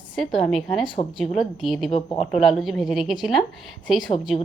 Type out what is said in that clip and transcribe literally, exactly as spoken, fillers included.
তো আমি এখানে সবজিগুলো দিয়ে দেবো। পটল আলু যে ভেজে রেখেছিলাম সেই সবজিগুলো।